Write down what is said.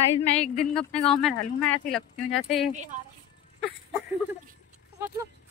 Guys मैं एक दिन अपने गांव में रह लूँ, मैं ऐसी लगती हूँ जैसे मतलब।